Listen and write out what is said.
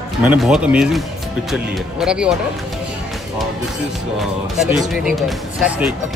मैंने बहुत amazing picture ली है। What have you ordered? This is That looks really good. Steak.